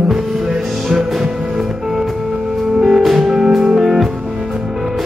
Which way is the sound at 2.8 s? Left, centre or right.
Centre.